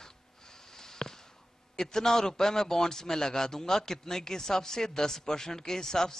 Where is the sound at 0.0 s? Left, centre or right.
Centre.